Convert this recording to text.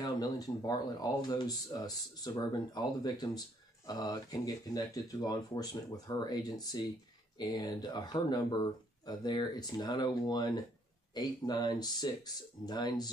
Millington, Bartlett, all those suburban, all the victims can get connected through law enforcement with her agency. And her number there, it's 901-896-90.